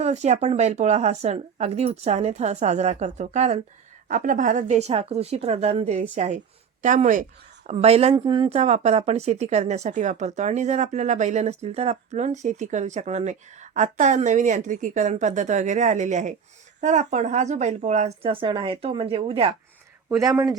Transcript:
दरवर्षी आपण बैलपोळा हा सण अगदी उत्साहाने साजरा करतो, कारण आपला भारत देश हा कृषीप्रधान देश आहे. त्यामुळे बैलांचा वापर आपण शेती करण्यासाठी वापरतो आणि जर आपल्याला बैल नसतील तर आपण शेती करू शकणार नाही. आत्ता नवीन यांत्रिकीकरण पद्धत वगैरे आलेली आहे. तर आपण हा जो बैलपोळाचा सण आहे तो म्हणजे उद्या, उद्या म्हणजे.